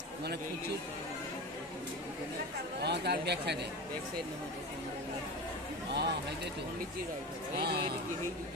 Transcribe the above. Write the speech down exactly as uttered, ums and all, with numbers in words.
মানে প্ৰচুৰ। অঁ, তাৰ বেক চাইডে। বেক চাইড নহয়। অঁ, সেইটোৱেতো। পণ্ডিতজী ৰাইট। অঁ। এইটো কি সেইটো?